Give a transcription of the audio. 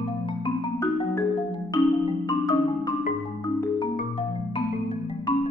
(no speech)